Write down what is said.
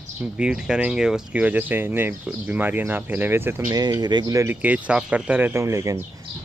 Beat करेंगे, उसकी वजह से इन्हें बीमारियां ना फैलें। वैसे तो मैं रेगुलरली केज साफ़ करता रहता हूँ, लेकिन।